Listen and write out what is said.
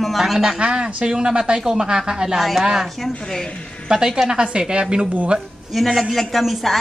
Tanga na ka. Siya yung namatay ko makakaalala. Ay, oh, syempre. Patay ka na kasi, kaya binubuhay. Yung nalaglag kami sa